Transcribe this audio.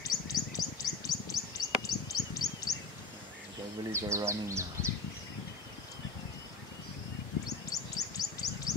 The Daylilies are running now.